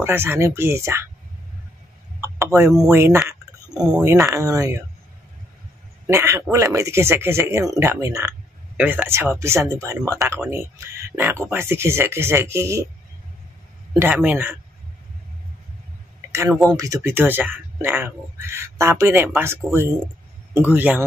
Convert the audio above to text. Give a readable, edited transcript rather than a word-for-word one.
Rasane piye, cah? Apa ya enak, enak ngono ya. Nek aku lek mek digesek-gesek ndak menak. Wis tak jawab pisan timbangane mbok takoni. Nek aku pasti gesek-gesek iki ndak menak. Kan wong beda-beda, cah, nek aku. Tapi nek pas kuwi guyang.